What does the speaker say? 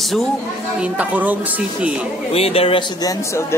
Zoo in Tacurong City. We, the residents of the